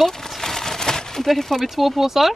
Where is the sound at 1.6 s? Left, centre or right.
Centre.